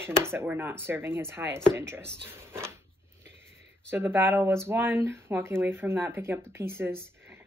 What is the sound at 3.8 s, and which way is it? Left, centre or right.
Speech, centre.